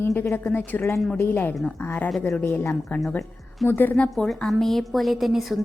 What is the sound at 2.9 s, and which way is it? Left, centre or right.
Speech, left.